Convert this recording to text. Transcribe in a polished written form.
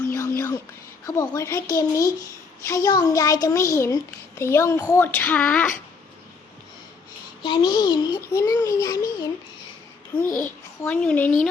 ย่องย่องเขาบอกว่าถ้าเกมนี้ถ้าย่องยายจะไม่เห็น แต่ย่องโคตรช้า ยายไม่เห็นเฮ้ยนั่นไงยายไม่เห็น เฮ้ยค้อนอยู่ในนี้นะ